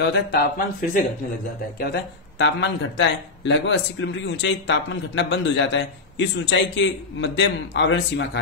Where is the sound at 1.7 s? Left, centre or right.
Left.